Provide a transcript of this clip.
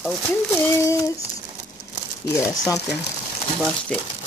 Open this. Yeah, something busted.